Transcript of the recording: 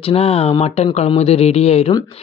Mutton குழம்பு வந்து ready ஆயிரும்.